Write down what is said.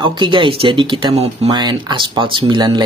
Oke guys, jadi kita mau main Asphalt 9.